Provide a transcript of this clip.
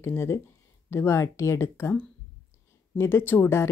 ഇത് വാട്ടിയെടുക്കാം. ഇനി ഇത് ചൂടാറി.